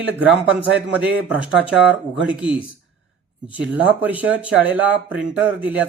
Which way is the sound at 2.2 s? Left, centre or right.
Centre.